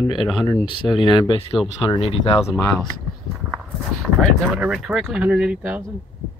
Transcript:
At 179, basically almost 180,000 miles. All right, is that what I read correctly? 180,000?